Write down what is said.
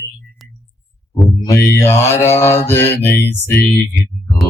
உம்மை ஆராதனை செய்கின்றோம்.